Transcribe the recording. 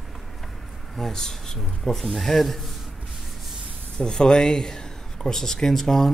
Nice. So go from the head to the fillet. Of course, the skin's gone.